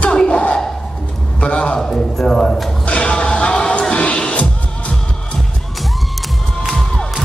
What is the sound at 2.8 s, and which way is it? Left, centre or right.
Music, left.